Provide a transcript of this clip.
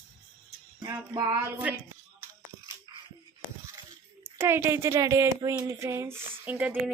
నాకు ball. Kite అయితే ready అయిపోయింది ఫ్రెండ్స్. ఇంకా దీన్ని.